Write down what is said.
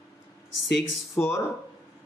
64।